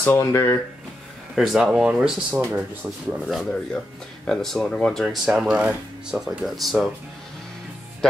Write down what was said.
Cylinder. There's that one. Where's the cylinder? Just like on the ground. There you go. And the cylinder one during Samurai, stuff like that. So.